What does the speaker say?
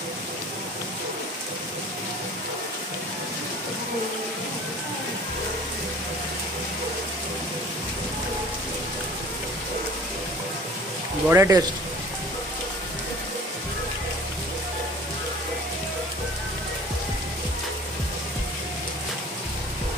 ବଢ଼ିଆ ଟେଷ୍ଟ।